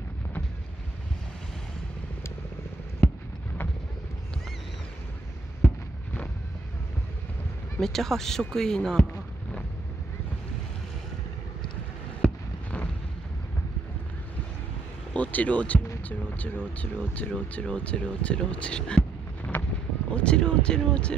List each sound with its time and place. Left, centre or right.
7.8 s speech: centre
12.2 s a sound: centre
15.1 s speech: left